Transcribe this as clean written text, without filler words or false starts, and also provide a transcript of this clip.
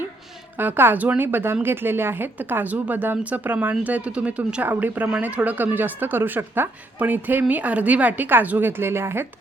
काजू आणि बदाम घेतलेले आहेत. तर काजू बदामचं प्रमाण जे आहे ते तुम्ही तुमच्या आवडीप्रमाणे थोडं कमी जास्त करू शकता, पण इथे मी अर्धी वाटी काजू घेतलेले आहेत.